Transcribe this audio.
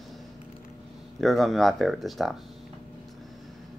You're going to be my favorite this time.